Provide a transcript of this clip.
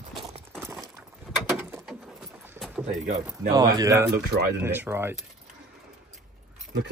There you go. Now that looks right, doesn't it? It's right. Look at